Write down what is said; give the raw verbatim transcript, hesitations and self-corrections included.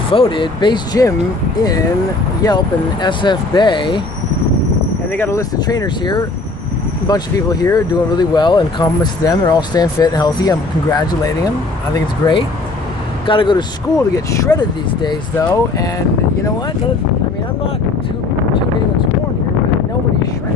Voted base gym in Yelp in S F Bay, and they got a list of trainers here. A bunch of people here doing really well, and compliments to them. They're all staying fit and healthy. I'm congratulating them. I think it's great. Got to go to school to get shredded these days, though, and you know what? I mean, I'm not too, too anyone's horn here, but nobody's shredded.